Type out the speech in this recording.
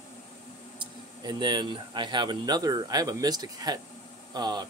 And then I have a Mystic Het.